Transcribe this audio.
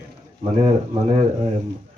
Mane.